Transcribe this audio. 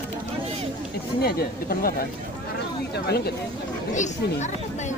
Sini aja, depan Bapak. Kalau enggak, sini.